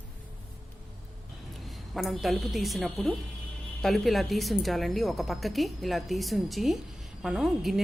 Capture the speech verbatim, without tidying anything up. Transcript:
మనం తలుపు తీసినప్పుడు తలుపు ఇలా తీసి ఉంచాలండి. ఒక పక్కకి ఇలా తీసి ఉంచి మనం గిన్నె.